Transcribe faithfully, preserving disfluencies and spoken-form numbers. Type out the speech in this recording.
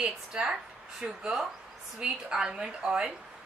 Extract, sugar, sweet almond oil.